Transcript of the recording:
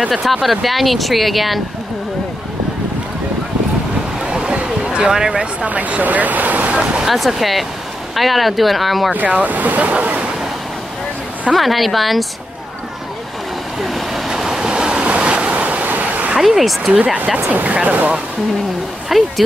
At the top of the banyan tree again. Do you want to rest on my shoulder? That's okay. I gotta do an arm workout. Come on, honey buns. How do you guys do that? That's incredible. How do you do